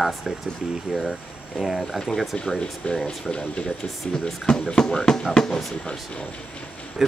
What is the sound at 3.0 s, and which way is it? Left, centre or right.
Speech, left.